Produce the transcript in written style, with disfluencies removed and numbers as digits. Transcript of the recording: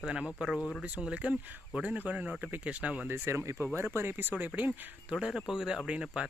நம்ம போகிற ஒவ்வொரு உங்களுக்கு உடனுக்குடன் நோட்டிஃபிகேஷனாக வந்து சேரும். இப்போ வரப்போகிற எபிசோடு எப்படி தொடரப்போகுது அப்படின்னு.